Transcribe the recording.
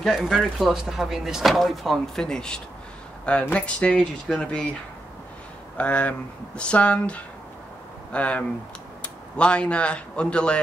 Getting very close to having this koi pond finished. Next stage is going to be the sand, liner, underlay.